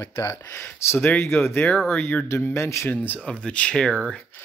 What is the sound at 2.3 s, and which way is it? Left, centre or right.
Speech, left.